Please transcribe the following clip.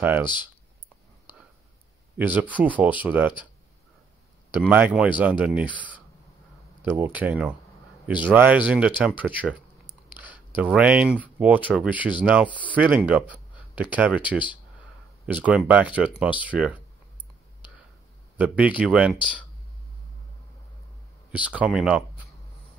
Tiles is a proof also that the magma is underneath the volcano, is rising the temperature. The rain water, which is now filling up the cavities, is going back to atmosphere. The big event is coming up.